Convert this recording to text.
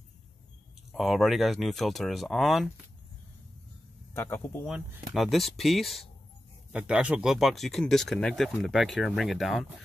Alrighty guys, new filter is on. Takapupu one. Now this piece, like the actual glove box, you can disconnect it from the back here and bring it down.